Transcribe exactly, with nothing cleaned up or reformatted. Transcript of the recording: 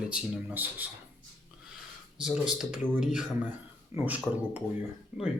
Вентиляційним насосом. Зараз топлю оріхами, ну, шкарлупою, ну і.